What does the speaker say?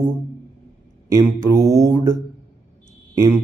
Improved.